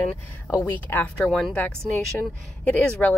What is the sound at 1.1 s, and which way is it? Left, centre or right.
Speech, centre.